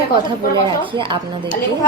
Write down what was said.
কথা বলে রাখি আপনাদেরকে।